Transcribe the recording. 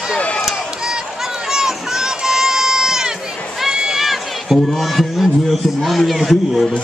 Hold on, fans. We have some laundry on the field.